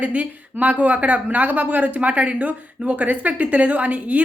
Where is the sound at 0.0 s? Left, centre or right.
Right.